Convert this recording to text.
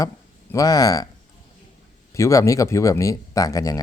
ว่า ผิวแบบนี้กับผิวแบบนี้ต่างกันยังไง